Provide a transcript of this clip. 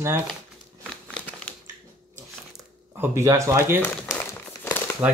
Snack. Hope you guys like it. Like.